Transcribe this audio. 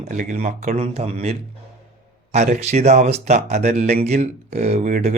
അല്ലെങ്കിൽ മക്കളും തമ്മിൽ അരക്ഷിതാവസ്ഥ, അതല്ലെങ്കിൽ വീടുകൾ.